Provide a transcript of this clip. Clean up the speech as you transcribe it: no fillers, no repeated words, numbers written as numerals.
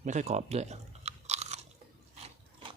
ไม่ค่อยกรอบด้วย